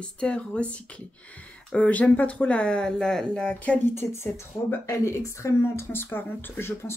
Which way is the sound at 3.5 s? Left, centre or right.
Left.